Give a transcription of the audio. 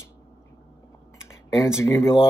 And it's going to be a lot.